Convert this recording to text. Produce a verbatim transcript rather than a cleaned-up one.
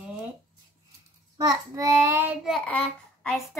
But then uh, I